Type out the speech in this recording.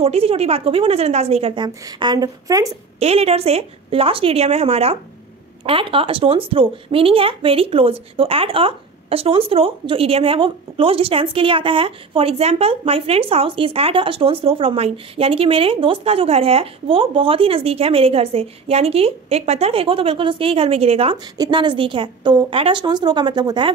छोटी सी छोटी बात को भी वो नज़रअंदाज नहीं करता है। And friends, a letter से लास्ट ईडियम है हमारा at a stone's throw, meaning है वेरी क्लोज। तो at a stones throw जो ईडियम है वो क्लोज डिस्टेंस के लिए आता है। For example, my friend's house is at a stone's throw from mine, यानी कि मेरे दोस्त का जो घर है वो बहुत ही नज़दीक है मेरे घर से, यानी कि एक पत्थर फेंको तो बिल्कुल उसके ही घर में गिरेगा, इतना नज़दीक है। तो at a stones throw का मतलब होता है।